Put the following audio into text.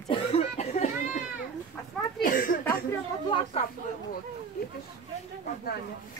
А смотри, там прям облака плывут. Видишь, под нами.